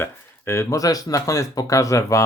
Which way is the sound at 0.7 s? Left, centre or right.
Left.